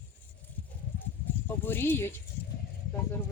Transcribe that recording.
Побуріють.